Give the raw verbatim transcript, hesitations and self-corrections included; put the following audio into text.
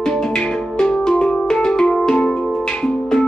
(no speech)